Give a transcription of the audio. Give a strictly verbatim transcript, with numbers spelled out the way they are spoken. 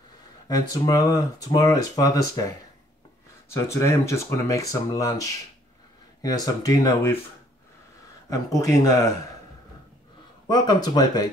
And tomorrow, tomorrow is Father's Day. So today I'm just gonna make some lunch, you know, some dinner with, I'm cooking, uh, welcome to my page.